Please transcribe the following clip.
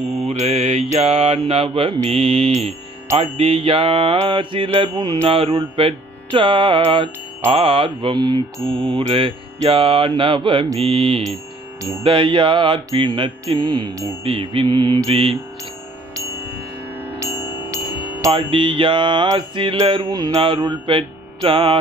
கூற யானவமே. அடியார் சிலர் உன் அருள் பெற்றார் ஆர்வம் கூற யானவமே. முடையார் பிணத்தின் முடிவின்றி அடியார் சிலர் உன் அருள் பெற்றார்.